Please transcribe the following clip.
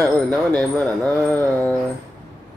Mình nói anh em đó là nó.